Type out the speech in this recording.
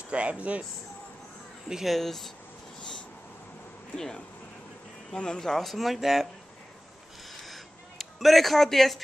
Grabs it because, you know, my mom's awesome like that. But I called the